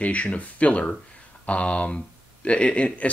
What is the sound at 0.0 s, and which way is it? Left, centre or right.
Speech, left.